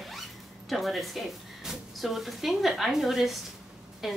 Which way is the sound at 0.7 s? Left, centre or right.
Centre.